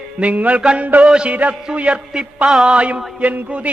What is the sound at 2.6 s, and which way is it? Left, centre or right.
Speech, right.